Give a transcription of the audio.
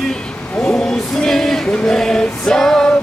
Усміхнеться.